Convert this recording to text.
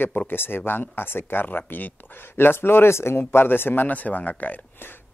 Porque se van a secar rapidito. Las flores en un par de semanas se van a caer.